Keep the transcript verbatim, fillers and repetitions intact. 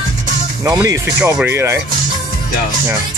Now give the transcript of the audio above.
Normally you switch off already, right? Yeah. Yeah.